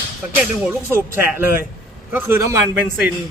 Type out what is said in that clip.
สังเกตดูหัวลูกสูบแฉะเลย ก็คือน้ำมันเบนซิน